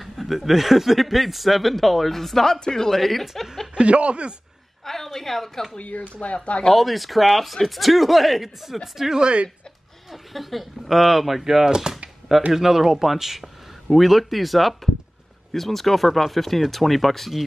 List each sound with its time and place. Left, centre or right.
0.0 s a woman's voice: centre
3.7 s speech: right
4.8 s a woman's voice: centre
5.8 s speech: left
6.1 s speech: left
6.7 s speech: centre
9.2 s speech: right
10.1 s speech: centre